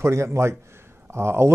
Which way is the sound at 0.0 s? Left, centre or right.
Right.